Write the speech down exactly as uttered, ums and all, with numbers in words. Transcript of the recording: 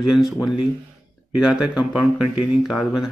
Only. फिर आता है compound containing carbon.